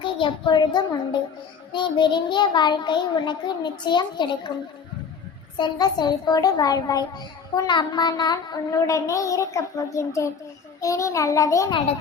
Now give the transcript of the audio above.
எப்பொழுதும் உண்டு. நீ விரும்பிய வாழ்க்கை உனக்கு நிச்சயம் கிடைக்கும். செல்வ செழிப்போடு வாழ்வாய். உன் அம்மா நான் உன்னுடனே இருக்கப் போகின்றேன். இனி நல்லதே நடக்கும்.